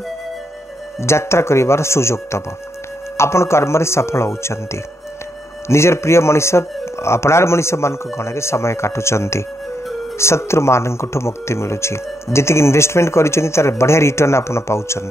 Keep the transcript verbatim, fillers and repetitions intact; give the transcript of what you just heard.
ଯାତ୍ରା କରିବାର ସୁଯୋଗ ଦେବ। ଆପଣ କର୍ମରେ ସଫଳ ହେଉଛନ୍ତି। ନିଜର ପ୍ରିୟ ମଣିଷ, ଆପଣାର ମଣିଷମାନଙ୍କ ଗଣରେ ସମୟ କାଟୁଛନ୍ତି। ଶତ୍ରୁମାନଙ୍କଠୁ ମୁକ୍ତି ମିଳୁଛି। ଯେତିକି ଇନଭେଷ୍ଟମେଣ୍ଟ କରିଛନ୍ତି, ତାର ବଢ଼ିଆ ରିଟର୍ଣ୍ଣ ଆପଣ ପାଉଛନ୍ତି।